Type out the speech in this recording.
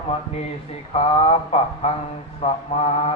มณี สิกขาปะทัง สมา